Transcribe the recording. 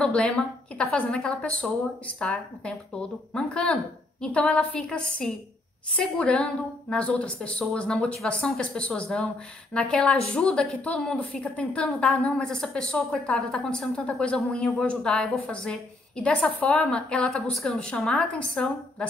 Problema que está fazendo aquela pessoa estar o tempo todo mancando. Então ela fica se segurando nas outras pessoas, na motivação que as pessoas dão, naquela ajuda que todo mundo fica tentando dar. Não, mas essa pessoa, coitada, tá acontecendo tanta coisa ruim, eu vou ajudar, eu vou fazer. E dessa forma, ela tá buscando chamar a atenção das